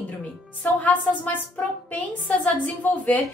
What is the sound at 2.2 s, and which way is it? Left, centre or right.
Speech, left.